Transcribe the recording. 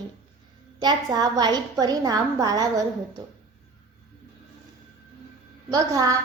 त्याचा वाईट परिणाम बाळावर होतो. बघा.